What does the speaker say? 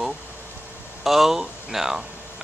Oh, no.